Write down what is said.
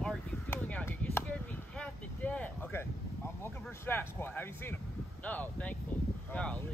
Are you doing out here? You scared me half to death. Okay, I'm looking for Sasquatch. Have you seen him? No, thankfully. Golly.